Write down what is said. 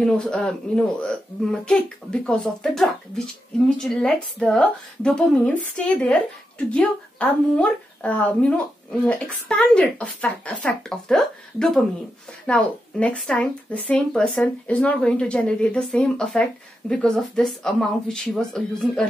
Kick because of the drug, which lets the dopamine stay there to give a more expanded effect of the dopamine. Now, next time, the same person is not going to generate the same effect because of this amount which he was using earlier.